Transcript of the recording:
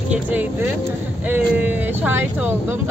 Geceydi. Şahit oldum.